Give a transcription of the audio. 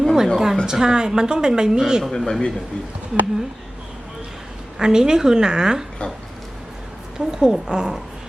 ไม่เหมือนกันใช่ มันต้องเป็นใบมีด ต้องเป็นใบมีดอย่างพี่ อือฮึอันนี้นี่คือหนา ครับ ต้องขูดออก